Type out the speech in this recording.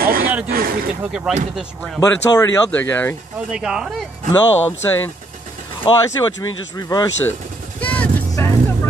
All we got to do is we can hook it right to this rim. But it's already up there, Gary. Oh, they got it? No, I'm saying. Oh, I see what you mean. Just reverse it. Yeah, just back up right.